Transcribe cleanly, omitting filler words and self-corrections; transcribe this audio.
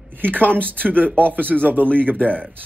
He comes to the offices of the League of Dads.